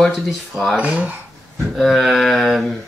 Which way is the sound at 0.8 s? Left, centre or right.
Right.